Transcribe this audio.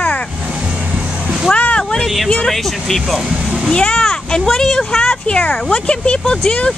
Wow, what a beautiful information people. Yeah, and what do you have here? What can people do